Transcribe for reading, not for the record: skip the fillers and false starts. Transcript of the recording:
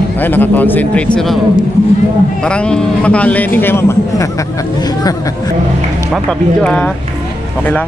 Ay, nakakoncentrate si ma'am. Oh. Parang makaleni kay ma'am. Ma'am, pa-video ah. Okay lang.